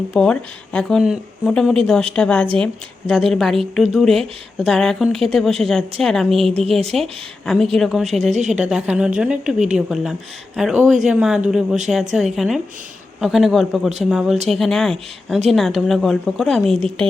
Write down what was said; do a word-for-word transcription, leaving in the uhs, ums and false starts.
পর এখন মোটামুটি দশটা বাজে। যাদের বাড়ি একটু দূরে তো তারা এখন খেতে বসে যাচ্ছে, আর আমি এইদিকে এসে আমি কীরকম সেজেছি সেটা দেখানোর জন্য একটু ভিডিও করলাম। আর ওই যে মা দূরে বসে আছে ওইখানে, ওখানে গল্প করছে। মা বলছে এখানে আয়, আমি বলছি না তোমরা গল্প করো, আমি এই দিকটায়।